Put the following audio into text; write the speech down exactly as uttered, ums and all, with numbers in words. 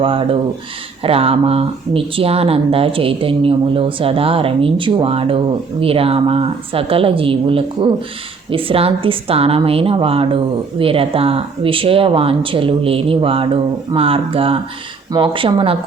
వాడు. రామ నిత్యానంద చైతన్యములో సదా రమించువాడు. విరామ సకల జీవులకు విశ్రాంతి స్థానమైన వాడు. విరత విషయవాంఛలు లేనివాడు. మార్గ మోక్షమునకు.